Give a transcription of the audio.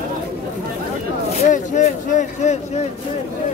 Şey.